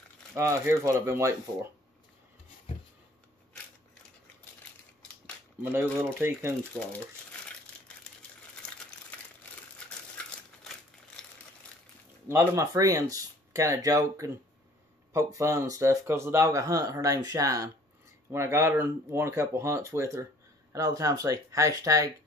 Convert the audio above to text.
Here's what I've been waiting for. My new little T coon squallers. A lot of my friends kind of joke and poke fun and stuff because the dog I hunt, her name's Shine. When I got her and won a couple hunts with her, I'd all the time say, hashtag